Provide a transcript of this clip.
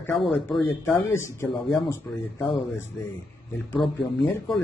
Acabo de proyectarles y que lo habíamos proyectado desde el propio miércoles.